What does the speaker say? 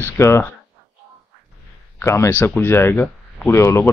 इसका काम ऐसा कुछ जाएगा पूरे ऑल ओवर।